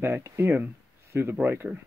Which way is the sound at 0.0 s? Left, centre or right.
Right.